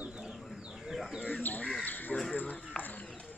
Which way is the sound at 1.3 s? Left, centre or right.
Left.